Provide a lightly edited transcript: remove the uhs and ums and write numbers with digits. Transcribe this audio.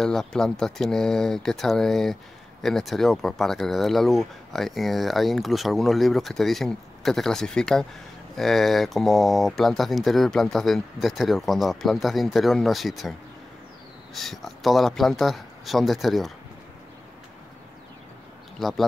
Las plantas tienen que estar en exterior, pues, para que le den la luz. Hay incluso algunos libros que te dicen que te clasifican como plantas de interior y plantas de exterior, cuando las plantas de interior no existen. Todas las plantas son de exterior. La planta